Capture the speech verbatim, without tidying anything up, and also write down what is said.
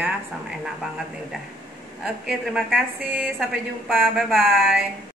Sama enak banget nih udah. Oke, terima kasih. Sampai jumpa. Bye-bye.